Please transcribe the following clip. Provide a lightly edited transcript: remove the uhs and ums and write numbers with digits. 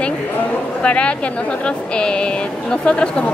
Para que nosotros como